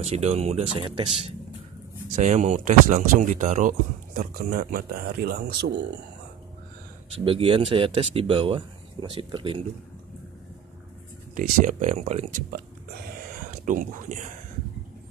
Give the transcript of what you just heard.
Masih daun muda saya tes. Saya mau tes langsung ditaruh terkena matahari langsung. Sebagian saya tes di bawah masih terlindung. Jadi siapa yang paling cepat tumbuhnya.